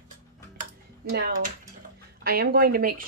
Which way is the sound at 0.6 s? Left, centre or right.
Right.